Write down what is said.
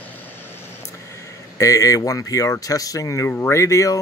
AA1PR testing new radio.